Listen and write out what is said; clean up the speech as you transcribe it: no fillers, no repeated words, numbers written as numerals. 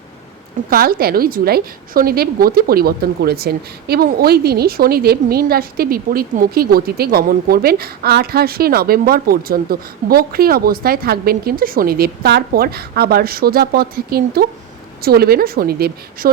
কাল 13ই জুলাই শনিদেব গতি পরিবর্তন করেছেন এবং ওই দিনই শনিদেব মীন রাশিতে বিপরীতমুখী গতিতে গমন করবেন 28শে নভেম্বর পর্যন্ত। বক্রী অবস্থায় থাকবেন কিন্তু শনিদেব। তারপর আবার সোজা পথ কিন্তু চলবেনও শনিদেব।